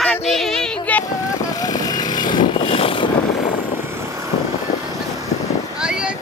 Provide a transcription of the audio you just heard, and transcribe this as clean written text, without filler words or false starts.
गे।